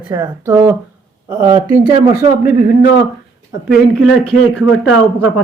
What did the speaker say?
আচ্ছা, তো 3-4 মাসও আপনি বিভিন্ন পেইন কিলার খেয়ে খুব একটা উপকার।